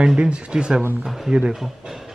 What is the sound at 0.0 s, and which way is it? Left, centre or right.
Speech, right.